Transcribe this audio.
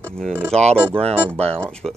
And it's auto ground balance, but